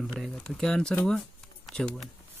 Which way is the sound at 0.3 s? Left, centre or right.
Centre.